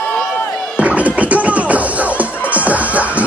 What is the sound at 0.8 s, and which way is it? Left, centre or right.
Music, right.